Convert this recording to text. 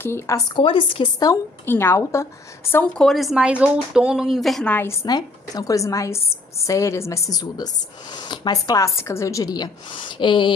Que as cores que estão em alta são cores mais outono-invernais, né? São cores mais sérias, mais sisudas, mais clássicas, eu diria.